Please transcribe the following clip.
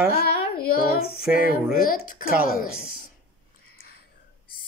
Are your favorite colors?